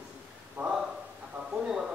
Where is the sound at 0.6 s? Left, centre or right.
Right.